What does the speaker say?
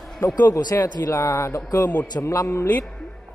Động cơ của xe thì là động cơ 1.5 lít.